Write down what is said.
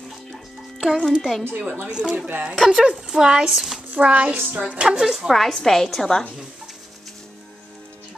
Garland thing. Tell you what, let me go get a bag. Comes with fries. Comes with fry spray, Tilda.